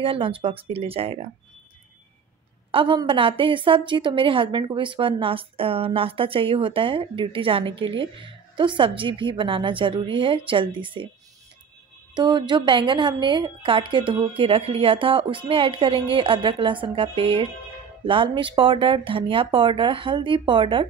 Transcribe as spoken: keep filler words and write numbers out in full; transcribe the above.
Lunch box भी ले जाएगा। अब हम बनाते हैं सब्जी। तो मेरे हस्बैंड को भी सुबह नाश नाश्ता चाहिए होता है ड्यूटी जाने के लिए, तो सब्जी भी बनाना ज़रूरी है जल्दी से। तो जो बैंगन हमने काट के धो के रख लिया था उसमें ऐड करेंगे अदरक लहसुन का पेस्ट, लाल मिर्च पाउडर, धनिया पाउडर, हल्दी पाउडर।